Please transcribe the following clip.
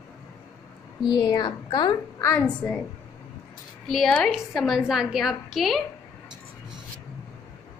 ये आपका answer. Clear? समझ आ गया आपके?